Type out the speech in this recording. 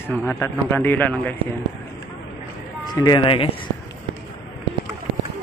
Mga tatlong kandila lang guys yan. Hindi na tayo guys.